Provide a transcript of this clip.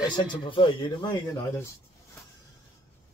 They seem to prefer you to me, you know. There's.